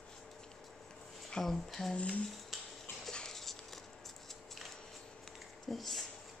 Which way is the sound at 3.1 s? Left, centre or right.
Centre.